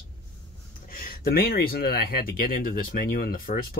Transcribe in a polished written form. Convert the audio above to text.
The main reason that I had to get into this menu in the first place